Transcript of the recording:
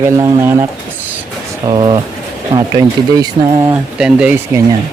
Lang nanganak. So, mga 20 days na, 10 days, ganyan.